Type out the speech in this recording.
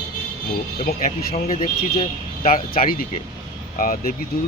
মুখ এবং একই সঙ্গে দেখছি যে তার চারিদিকে দেবী দুর্গা।